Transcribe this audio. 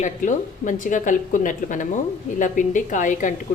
అట్లు మంచిగా కలుపుకున్నట్లు మనము ఇలా పిండి కాయకు.